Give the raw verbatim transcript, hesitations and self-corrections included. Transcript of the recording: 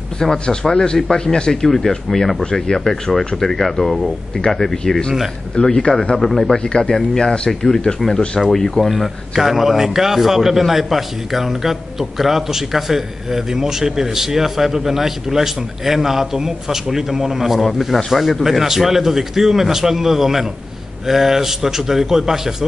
Το θέμα της ασφάλειας, υπάρχει μια security, ας πούμε, για να προσέχει απ' έξω εξωτερικά το, την κάθε επιχείρηση. Ναι. Λογικά δεν θα έπρεπε να υπάρχει κάτι, μια security, ας πούμε, εντός εισαγωγικών, σε θέματα Κανονικά θα έπρεπε να υπάρχει. Κανονικά το κράτος ή κάθε δημόσια υπηρεσία θα έπρεπε να έχει τουλάχιστον ένα άτομο που θα ασχολείται μόνο με αυτό. Μόνο με την ασφάλεια του με την ασφάλεια του δικτύου, με την ασφάλεια των δεδομένων. Ε, στο εξωτερικό υπάρχει αυτό.